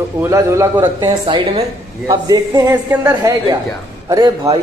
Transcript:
तो ओला झोला को रखते हैं साइड में। अब देखते हैं इसके अंदर है क्या। अरे भाई।